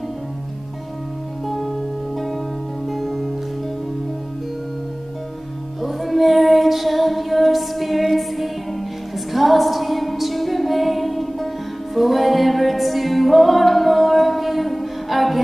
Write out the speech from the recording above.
Oh, the marriage of your spirits here has caused him to remain. For whenever two or more of you are gathered.